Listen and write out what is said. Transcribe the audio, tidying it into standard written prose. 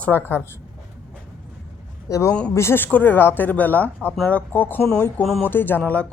রাখার। এবং বিশেষ করে রাতের বেলা আপনারা কখনোই কোনো মতেই জানালা।